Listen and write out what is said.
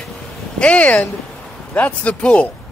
And that's the pool.